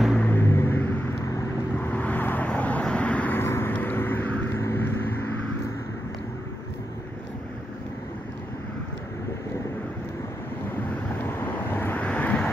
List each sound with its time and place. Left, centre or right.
0.2 s a sound: left
1.8 s vehicle: left
3.3 s vehicle: left
11.2 s vehicle: left